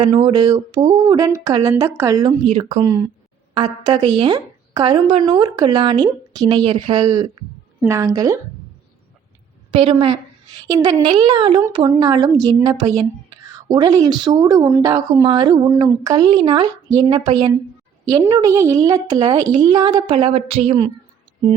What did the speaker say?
அதனோடு பூவுடன் கலந்த கல்லும் இருக்கும். அத்தகைய கரும்பனூர் கிழானின் கிணையர்கள் நாங்கள். பெருமை, இந்த நெல்லாலும் பொன்னாலும் என்ன பயன்? உடலில் சூடு உண்டாகுமாறு உண்ணும் கல்லினால் என்ன பயன்? என்னுடைய இல்லத்தில் இல்லாத பலவற்றையும்.